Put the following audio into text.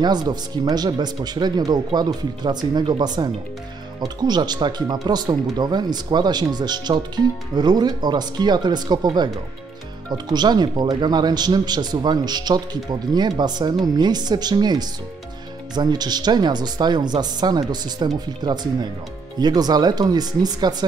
Gniazdo w skimmerze bezpośrednio do układu filtracyjnego basenu. Odkurzacz taki ma prostą budowę i składa się ze szczotki, rury oraz kija teleskopowego. Odkurzanie polega na ręcznym przesuwaniu szczotki po dnie basenu miejsce przy miejscu. Zanieczyszczenia zostają zassane do systemu filtracyjnego. Jego zaletą jest niska cena.